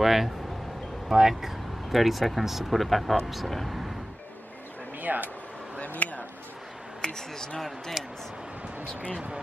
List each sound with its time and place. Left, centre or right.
0.0 s speech: centre
5.0 s speech: right
5.8 s a sound: left
7.0 s speech: centre
8.0 s speech: centre